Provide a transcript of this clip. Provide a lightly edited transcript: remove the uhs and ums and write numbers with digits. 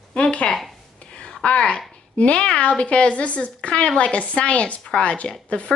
Okay. All right. Now, because this is kind of like a science project, the